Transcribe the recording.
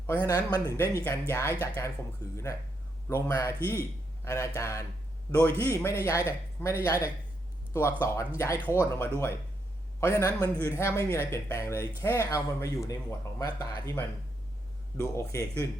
เพราะฉะนั้นมันถึงได้มีการย้ายจากการข่มขืนน่ะ ลงมาที่อนาจารโดยที่ไม่ได้ย้ายแต่ ตัวอักษรย้ายโทษลงมาด้วย เพราะฉะนั้นมันคือแทบไม่มีอะไรเปลี่ยนแปลงเลย แค่เอามันมาอยู่ในหมวดของมาตราที่มัน ดูโอเคขึ้น